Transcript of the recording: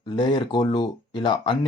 Layer కోళ్ళు ఇలా అన్ని.